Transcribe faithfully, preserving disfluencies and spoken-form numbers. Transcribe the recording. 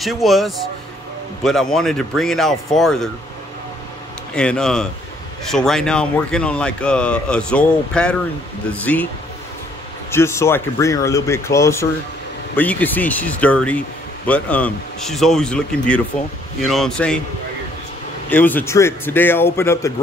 It was, but I wanted to bring it out farther. And uh, so right now I'm working on like a, a Zorro pattern, the Z, just so I can bring her a little bit closer. But you can see she's dirty, but um, she's always looking beautiful. You know what I'm saying? It was a trip. Today I opened up the